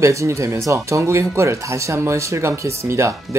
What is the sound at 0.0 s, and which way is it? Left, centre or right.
Speech, right.